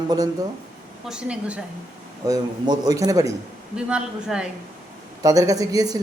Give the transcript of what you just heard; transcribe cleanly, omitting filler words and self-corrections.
বলেন তো। অশ্বিনী গোসাই। ওইখানে বাড়ি? বিমল গোসাই। তাদের কাছে গিয়েছিলেন?